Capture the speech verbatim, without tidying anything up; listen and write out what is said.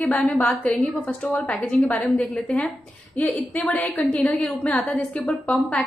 के बारे में बात करेंगे, वो first of all packaging के बारे में देख लेते हैं। ये इतने बड़े एक कंटेनर के रूप में आता है जिसके ऊपर पंप।